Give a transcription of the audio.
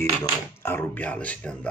A Rubiales di andare.